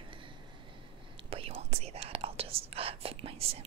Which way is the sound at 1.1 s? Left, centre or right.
Right.